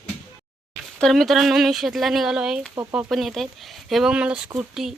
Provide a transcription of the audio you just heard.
तर मित्रांनो, मी शेतला निघालो आहे, पप्पा पण येत आहेत. हे बघ, मला स्कूटी.